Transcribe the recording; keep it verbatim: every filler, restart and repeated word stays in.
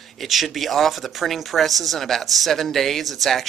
It should be off of the printing presses in about seven days. It's actually